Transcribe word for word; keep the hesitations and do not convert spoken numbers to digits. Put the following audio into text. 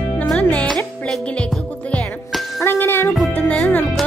നമ്മൾ നേരെ പ്ലഗിലേക്ക് കുത്തുകയാണ്. അതെങ്ങനെയാണ് കുത്തുന്നത് നമുക്ക്.